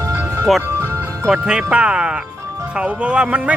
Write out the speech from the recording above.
กดให้ป้าเขาเพราะว่ามันไม่